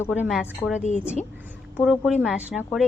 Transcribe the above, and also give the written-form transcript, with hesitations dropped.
করে ম্যাশ করে দিয়েছি। পুরোপুরি ম্যাশ না করে।